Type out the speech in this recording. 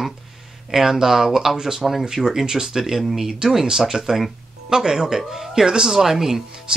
And I was just wondering if you were interested in me doing such a thing. Okay. Here, this is what I mean.